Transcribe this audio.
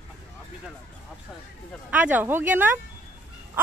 आ जाओ, हो गया ना?